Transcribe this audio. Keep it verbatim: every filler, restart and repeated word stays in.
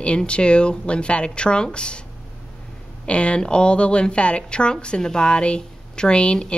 Into lymphatic trunks, and all the lymphatic trunks in the body drain.